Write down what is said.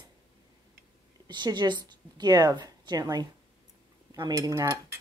Should just give gently. I'm eating that.